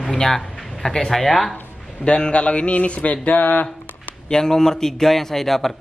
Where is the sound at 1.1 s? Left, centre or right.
Centre.